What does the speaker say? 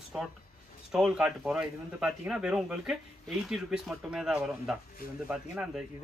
Stole காட்ட போகிறோம். இது வந்து பார்த்தீங்கன்னா வெறும் உங்களுக்கு 80 ருபீஸ் மட்டுமே தான் வரும். இந்தா இது வந்து பார்த்தீங்கன்னா அந்த இது.